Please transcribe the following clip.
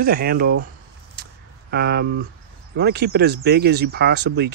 The handle, you want to keep it as big as you possibly